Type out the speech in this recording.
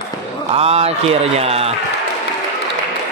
Akhirnya.